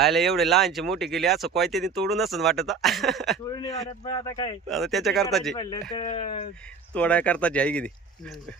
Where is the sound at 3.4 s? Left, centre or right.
Left.